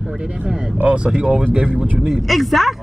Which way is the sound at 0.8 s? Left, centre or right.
Right.